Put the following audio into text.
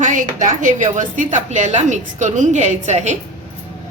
एकदा हे व्यवस्थित आपल्याला मिक्स करून घ्यायचं आहे.